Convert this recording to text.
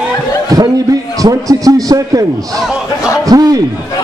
Can you beat 22 seconds? 3,